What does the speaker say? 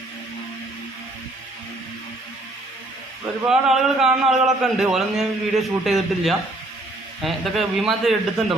ഒരുപാട് ആളുകൾ കാണുന്ന ആളുകളൊക്കെ ഉണ്ട്. ഓലൊന്നും ഞാൻ വീഡിയോ ഷൂട്ട് ചെയ്തിട്ടില്ല. ഇതൊക്കെ വിമാനത്തിൽ എടുത്തിട്ടുണ്ട്.